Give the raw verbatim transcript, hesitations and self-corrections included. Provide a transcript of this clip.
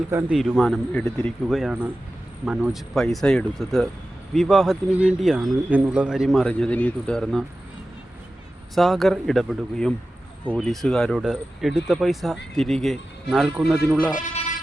നൽകാൻ തീരുമാനം എടുത്തിരിക്കുകയാണ്. മനോജ് പൈസ എടുത്തത് വിവാഹത്തിനു വേണ്ടിയാണ് എന്നുള്ള കാര്യം അറിഞ്ഞതിനെ തുടർന്ന് സാഗർ ഇടപെടുകയും പോലീസുകാരോട് എടുത്ത പൈസ തിരികെ നൽകുന്നതിനുള്ള.